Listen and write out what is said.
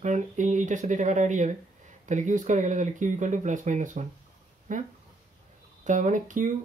কারণ এইটার সাথে এটা কাটাকাটি যাবে, তাহলে কিউ স্কোয়ার গেলে তাহলে Q equal to plus minus one। হ্যাঁ, তার মানে কিউ।